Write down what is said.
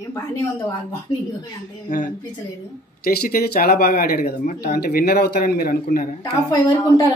బాగానే ఉంది వాళ్ళ బాండింగ్, అంటే అనిపించలేదు. టేస్టీ తేజ చాలా బాగా ఆడాడు కదమ్మా, అంటే విన్నర్ అవుతారని మీరు అనుకున్నారా? టాప్ 5 వరకు ఉంటారు.